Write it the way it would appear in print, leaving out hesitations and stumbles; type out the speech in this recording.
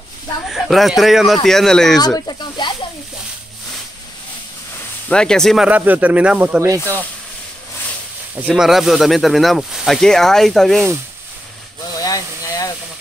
Rastrillo no tiene, le dice. Mucha confianza, micha. No, es que así más rápido terminamos también. Así más rápido también terminamos. Aquí, ahí está bien. Bueno, ya enseñé ya cómo.